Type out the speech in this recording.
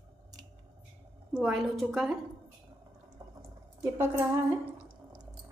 Boil हो चुका है, ये पक रहा है।